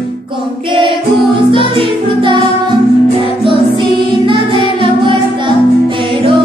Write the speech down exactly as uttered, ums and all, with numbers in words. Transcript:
Con qué gusto disfrutaban la cocina de la huerta, pero.